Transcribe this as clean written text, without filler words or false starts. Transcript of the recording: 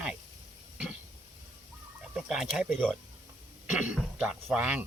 ต้องการใช้ประโยชน์ จากฟาง